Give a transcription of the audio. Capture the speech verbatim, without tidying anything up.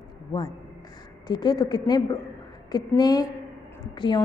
One. ठीक है, तो कितने कितने क्रियोन।